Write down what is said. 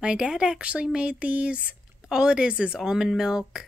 My dad actually made these. All it is is almond milk.